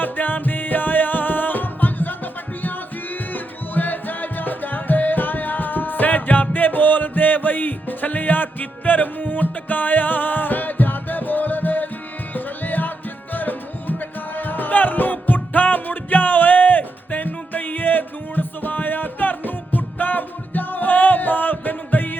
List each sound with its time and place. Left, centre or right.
0.0 s music: left